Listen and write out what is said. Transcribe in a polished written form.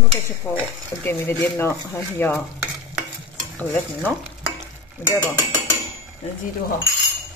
كتشوفوا الكميله ديالنا ها هي قلات لنا، ودابا نزيدوها.